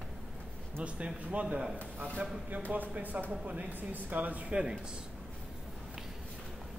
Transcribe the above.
nos tempos modernos, até porque eu posso pensar componentes em escalas diferentes.